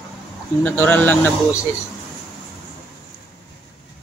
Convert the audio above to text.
Yung natural lang na boses.